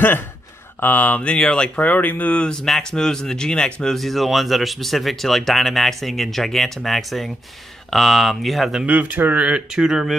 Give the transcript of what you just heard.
Then you have like priority moves, max moves, and the G-Max moves. These are the ones that are specific to like Dynamaxing and Gigantamaxing. You have the move tutor